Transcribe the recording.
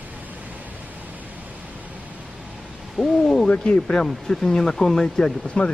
О, какие прям чуть ли не на конной тяге. Посмотри.